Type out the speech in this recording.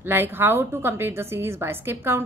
Like how to complete the series by skip count.